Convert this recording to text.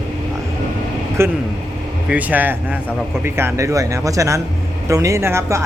ขึ้นวีลแชร์นะสำหรับคนพิการได้ด้วยนะเพราะฉะนั้นตรงนี้นะครับก็